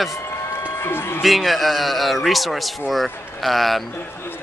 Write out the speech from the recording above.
Being a resource for